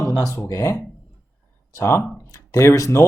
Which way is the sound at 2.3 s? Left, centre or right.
Left.